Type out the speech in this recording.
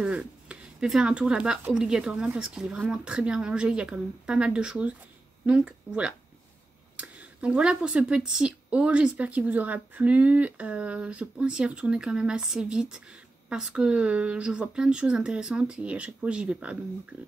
Je vais faire un tour là-bas obligatoirement parce qu'il est vraiment très bien rangé. Il y a quand même pas mal de choses. Donc voilà. Donc voilà pour ce petit haul, j'espère qu'il vous aura plu. Je pense y retourner quand même assez vite parce que je vois plein de choses intéressantes et à chaque fois j'y vais pas. Donc.